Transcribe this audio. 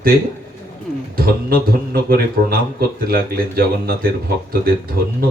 ধন্য ধন্য করে প্রণাম করতে লাগলেন জগন্নাথের ভক্তদের, ধন্য।